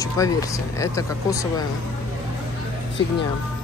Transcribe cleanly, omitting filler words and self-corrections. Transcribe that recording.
Поверьте, это кокосовая фигня.